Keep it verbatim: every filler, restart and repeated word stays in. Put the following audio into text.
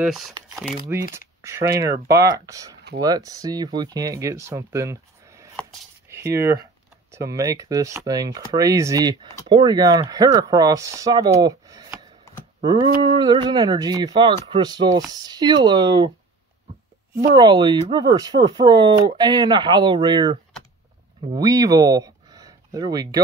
This Elite Trainer box. Let's see if we can't get something here to make this thing crazy. Porygon, Heracross, Sobble. Ooh, there's an Energy, Fog Crystal, Celo, Brawly, Reverse Furfrou, and a Holo Rare Weavile. There we go.